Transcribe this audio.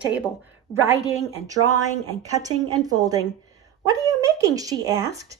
Table, writing and drawing and cutting and folding. "What are you making?" she asked.